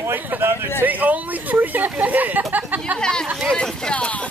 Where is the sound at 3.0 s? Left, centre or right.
Centre.